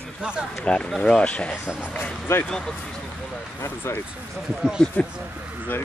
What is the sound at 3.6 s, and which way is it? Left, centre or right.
Speech, left.